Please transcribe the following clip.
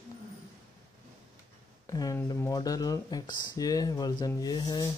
And model X ये version ये है।